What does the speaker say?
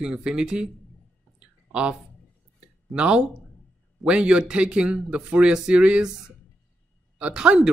To infinity of, now when you're taking the Fourier series, a time